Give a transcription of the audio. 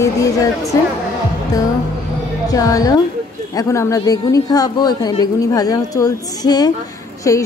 দিয়ে যাচ্ছে। তো চলো এখন আমরা বেগুনি খাবো। এখানে বেগুনি ভাজা চলছে। সেই।